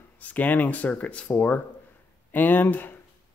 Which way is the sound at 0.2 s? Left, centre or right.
Left.